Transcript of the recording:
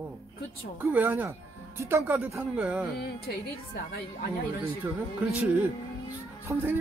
그쵸. 그 왜 하냐? 뒷담 까듯 하는 거야. 제 ADHD 아니야 이런 식으로. 그렇지. 선생님.